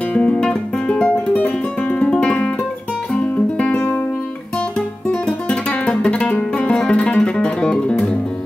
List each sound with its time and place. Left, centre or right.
0.1 s music: left
3.6 s music: centre
5.5 s music: left